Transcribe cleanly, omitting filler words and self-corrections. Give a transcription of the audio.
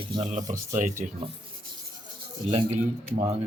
നല്ല പ്രസ്സായിട്ടിടണം, ഇല്ലെങ്കിൽ മാങ്ങ.